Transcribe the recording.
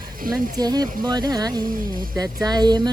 มันเจ็บบ่ได้ แต่ใจมัน